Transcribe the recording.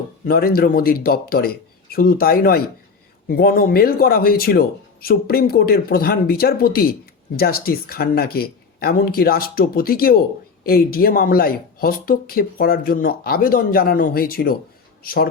নরেন্দ্র মোদীর দপ্তরে। শুধু তাই নয়, গণমেল করা হয়েছিল সুপ্রিম কোর্টের প্রধান বিচারপতি জাস্টিস খান্নাকে, এমনকি রাষ্ট্রপতিকেও এই ডিএ মামলায় হস্তক্ষেপ করার জন্য আবেদন জানানো হয়েছিল।